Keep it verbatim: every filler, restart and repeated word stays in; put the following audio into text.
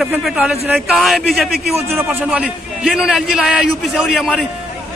पे टॉयलेट चलाई। कहाँ है बीजेपी की वो जीरो परसेंट वाली? ये इन्होंने एलजी लाया है यूपी से और ये हमारी।